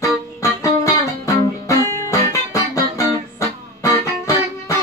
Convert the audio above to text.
(no speech)